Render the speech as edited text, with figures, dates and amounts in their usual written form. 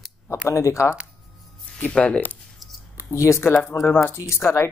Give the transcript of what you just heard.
अपन ने देखा कि पहले ये इसका left bundle branch थी, इसका राइट।